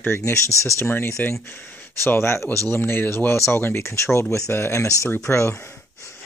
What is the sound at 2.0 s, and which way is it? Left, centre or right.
Speech, left.